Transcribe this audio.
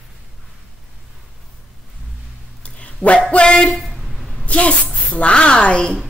What word? Yes, fly.